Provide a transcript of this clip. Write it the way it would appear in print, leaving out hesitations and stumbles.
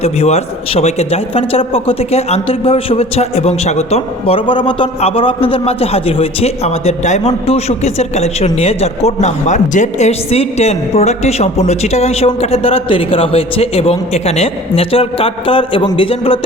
Viewers, সবাইকে জাহিদ ফার্নিচারের পক্ষ থেকে আন্তরিকভাবে শুভেচ্ছা এবং স্বাগতম। বরাবর মতন আবারও আপনাদের মাঝে হাজির হয়েছি আমাদের ডায়মন্ড 2 শোকেসের কালেকশন নিয়ে, যার code number ZSC10। প্রোডাক্টটি সম্পূর্ণ চিটাগাং সেগুন কাঠের দ্বারা তৈরি করা হয়েছে এবং এখানে ন্যাচারাল কাঠ কালার এবং ডিজাইনগুলোতে।